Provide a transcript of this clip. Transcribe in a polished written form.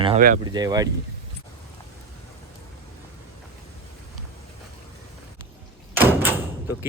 અને હવે આપણે જાય વાડીએ. તો.